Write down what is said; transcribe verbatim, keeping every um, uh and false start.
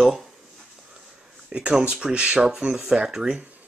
It comes pretty sharp from the factory.